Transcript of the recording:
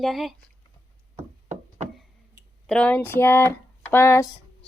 હે 3, 4, 5.